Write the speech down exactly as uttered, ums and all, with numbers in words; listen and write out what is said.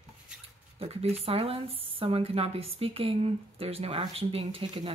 There could be silence. Someone could not be speaking. There's no action being taken.